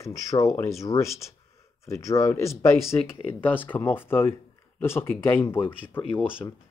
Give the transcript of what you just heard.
control on his wrist for the drone. It's basic. It does come off though. Looks like a Game Boy, which is pretty awesome.